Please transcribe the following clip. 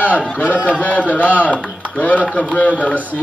כל הכבוד אלעד, כל הכבוד על הסיום.